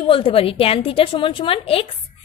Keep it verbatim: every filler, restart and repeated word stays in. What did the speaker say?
বলতে পারি? Tan theta সমান সমান এক্স।